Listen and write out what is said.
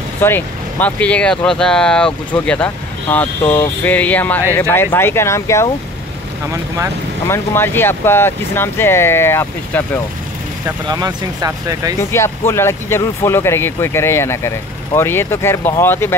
Sorry माफ़ कीजिएगा, थोड़ा सा कुछ हो गया था। हाँ तो फिर ये हमारे भाई का नाम क्या हो? अमन कुमार। अमन कुमार जी, आपका किस नाम से आप इंस्टा पे हो? इंस्टा पर अमन सिंह 721। क्योंकि आपको लड़की जरूर फॉलो करेगी, कोई करे या ना करे। और ये तो खैर बहुत ही।